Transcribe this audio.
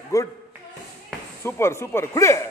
Good, super super. ಕುಡಿ.